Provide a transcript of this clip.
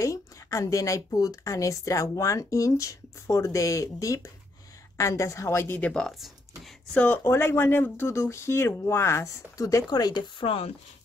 And then I put an extra 1 inch for the dip, and that's how I did the bust. So all I wanted to do here was to decorate the front.